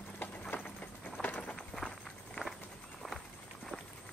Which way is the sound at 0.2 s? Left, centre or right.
Left.